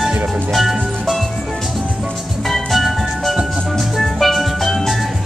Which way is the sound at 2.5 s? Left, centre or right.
Centre.